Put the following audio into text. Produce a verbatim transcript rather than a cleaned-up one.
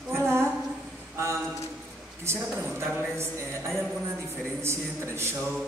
Hola. Um, quisiera preguntarles, eh, ¿hay alguna diferencia entre el show?